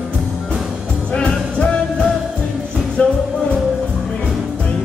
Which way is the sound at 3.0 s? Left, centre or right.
Left.